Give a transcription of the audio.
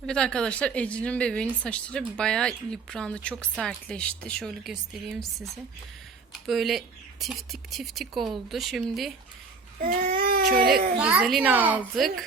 Evet arkadaşlar, Ece'nin bebeğinin saçları bayağı yıprandı. Çok sertleşti. Şöyle göstereyim size. Böyle tiftik tiftik oldu. Şimdi şöyle vazelin aldık.